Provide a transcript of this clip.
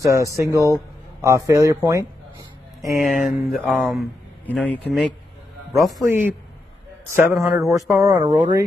A single failure point, and you know, you can make roughly 700 horsepower on a rotary.